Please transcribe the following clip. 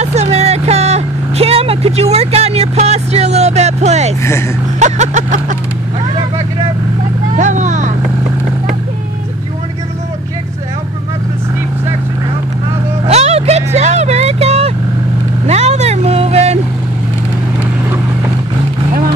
Awesome, Erica. Kim, could you work on your posture a little bit, please? Back it up, back it up. Come on. If you want to give a little kick to help him up the steep section, help him out a little bit. Oh, good job, Erica. Now they're moving. Come on.